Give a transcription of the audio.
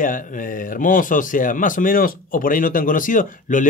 hermoso, sea más o menos, o por ahí no tan conocido, lo